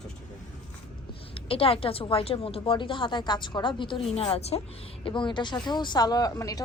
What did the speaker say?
এটা একটা আছে হোয়াইটের মধ্যে, বডিতে হাতায় কাজ করা, ভিতরে ইনার আছে এবং এটার সাথেও সালোয়ার, মানে এটা।